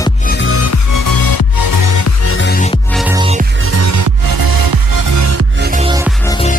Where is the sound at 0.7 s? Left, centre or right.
Left.